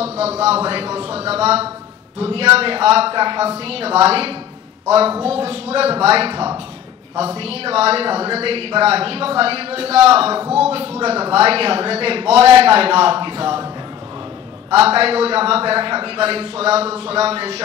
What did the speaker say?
सल्लल्लाहु अलैहि वसल्लम दुनिया में आपका हसीन वालिद और खूबसूरत भाई था। हसीन वालिद हजरत इब्राहिम खलीलुल्लाह और खूबसूरत भाई हजरत मौला कायनात की ज़ात है। आका दो जहां पर हबीब अलैहिस्सलाम ने।